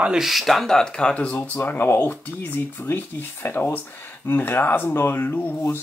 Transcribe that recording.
Standardkarte sozusagen, aber auch die sieht richtig fett aus. Ein rasender Lurrus.